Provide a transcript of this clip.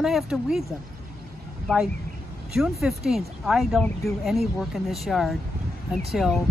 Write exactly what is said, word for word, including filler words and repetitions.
I have to weed them. By June fifteenth, I don't do any work in this yard until